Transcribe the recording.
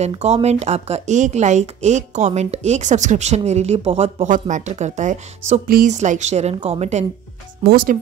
And comment. आपका एक like, एक कमेंट, एक सब्सक्रिप्शन मेरे लिए बहुत बहुत मैटर करता है। So please like, share and comment and most.